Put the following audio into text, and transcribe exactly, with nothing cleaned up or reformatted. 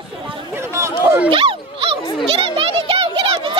Go! Oh, get up, baby, go! Get up! It's